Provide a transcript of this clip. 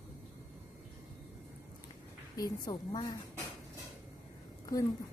ปีนสูงมาก ขึ้น